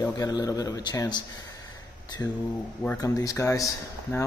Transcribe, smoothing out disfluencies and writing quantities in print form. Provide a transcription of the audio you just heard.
I'll get a little bit of a chance to work on these guys now.